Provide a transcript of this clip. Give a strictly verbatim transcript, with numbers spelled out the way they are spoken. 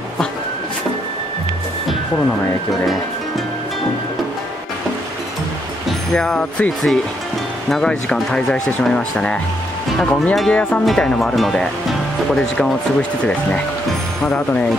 あ、コロナの影響でね。いやー、ついつい長い時間滞在してしまいましたね。なんかお土産屋さんみたいのもあるので、そこで時間を潰しつつですね、まだあとね。